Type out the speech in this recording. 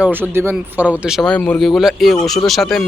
ওষুধ দিবেন, পরবর্তী সময়ে মুরগিগুলো এই ওষুধের সাথে।